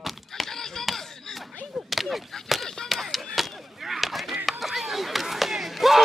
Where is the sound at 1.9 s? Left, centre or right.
Centre.